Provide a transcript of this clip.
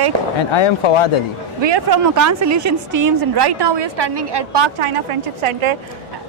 And I am Fawad Ali. We are from Makaan Solutions teams, and right now we are standing at Pak China Friendship Center.